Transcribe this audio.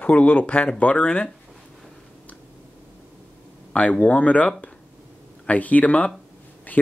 Put a little pat of butter in it. I warm it up. I heat them up.